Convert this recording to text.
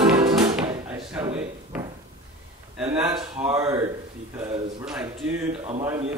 I just gotta wait. And that's hard because we're like, dude, on my music.